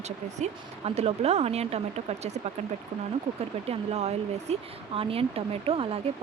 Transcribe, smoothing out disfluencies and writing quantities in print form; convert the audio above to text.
చెప్పేసి. అంత లోపల onion tomato cut చేసి పక్కన పెట్టుకున్నాను. కుక్కర్ పెట్టి అందులో ఆయిల్ వేసి ఆనియన్, టమాటో అలాగే.